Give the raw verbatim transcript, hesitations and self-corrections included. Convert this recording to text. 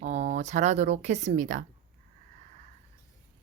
어, 자라도록 했습니다.